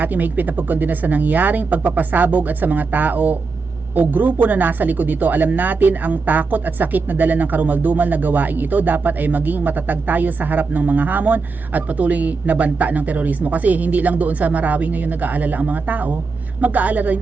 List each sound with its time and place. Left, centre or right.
0.0 s speech: right